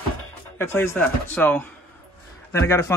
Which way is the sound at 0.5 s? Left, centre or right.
Centre.